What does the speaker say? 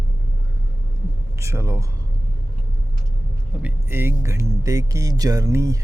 चलो, अभी 1 घंटे की जर्नी।